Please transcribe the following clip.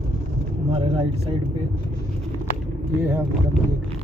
हमारे right side पे ये है वुडन लेक।